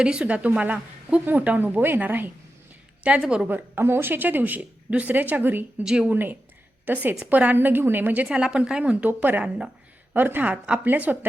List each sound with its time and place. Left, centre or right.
0.0 s a woman's voice: centre; by 2.3 s right
3.1 s a woman's voice: centre
3.4 s speech: right
5.8 s a woman's voice: centre
6.1 s a woman's voice: right
8.3 s a woman's voice: centre